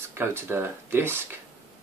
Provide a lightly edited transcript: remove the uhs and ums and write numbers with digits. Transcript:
Go to the disk.